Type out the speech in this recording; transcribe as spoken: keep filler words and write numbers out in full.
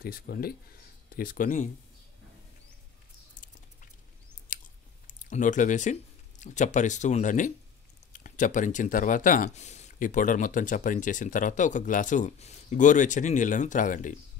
తీసుకోండి. తీసుకొని నోట్లో వేసి చప్పరిస్తూ ఉండండి. చప్పరించిన తర్వాత ఈ పౌడర్ మొత్తం చప్పరించేసిన తర్వాత ఒక గ్లాసు గోరువెచ్చని నీళ్ళను త్రాగండి.